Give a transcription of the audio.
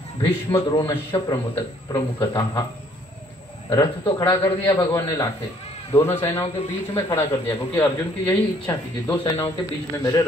भीष्म द्रोणस्य प्रमुखतः। रथ तो खड़ा कर दिया भगवान ने लाके, दोनों सेनाओं के बीच में खड़ा कर दिया, क्योंकि अर्जुन की यही इच्छा थी कि दो सेनाओं के बीच में मेरे।